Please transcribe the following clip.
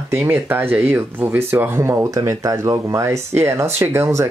Tem metade aí, eu vou ver se eu arrumo a outra metade logo mais. E nós chegamos